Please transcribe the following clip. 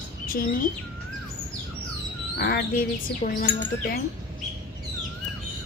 চিনি, আর দিয়ে দিচ্ছি পরিমাণ মতো ট্যাং।